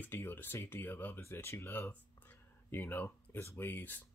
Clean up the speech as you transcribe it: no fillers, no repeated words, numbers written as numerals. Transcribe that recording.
Or the safety of others that you love. You know, it's ways.